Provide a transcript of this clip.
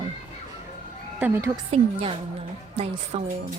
แต่ไม่ทุกสิ่งอย่างนะในโซลเนี่ย